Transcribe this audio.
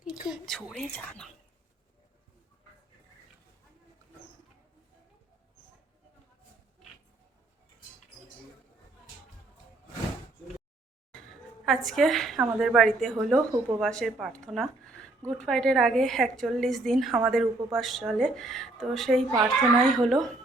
ছড়ে জানা। আজকে আমাদের বাড়িতে হলো উপবাসের প্রার্থনা। গুড ফ্রাইডের আগে 41 দিন আমাদের উপবাস চলে, তো সেই প্রার্থনাই হলো।